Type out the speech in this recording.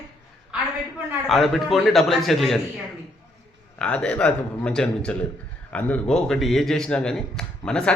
ఆడ పెట్టుకోండి, ఆడ పెట్టుకోండి, డబ్బులు అయితే చేతులు ఇవ్వండి. అదే నాకు మంచిగా అనిపించలేదు. అందుకు ఒకటి ఏది చేసినా కానీ మన.